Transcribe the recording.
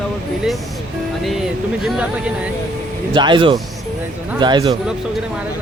Philip. आणि तुम्ही gym जाता की नाही? जायचो. जायचो ना? जायचो. पुलअप्स वगैरे मारायचं.